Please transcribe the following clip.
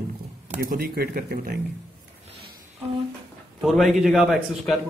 उनको, ये खुद ही इक्वेट करके बताएंगे। 4y की जगह आप एक्स स्क्वायर।